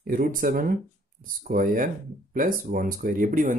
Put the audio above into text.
Root 7 square plus 1 square. எப்படி வந்து?